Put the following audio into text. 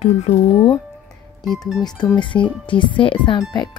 Dulu ditumis-tumis dhisik sampai.